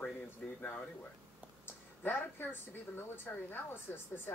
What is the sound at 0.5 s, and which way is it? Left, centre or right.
Speech, left.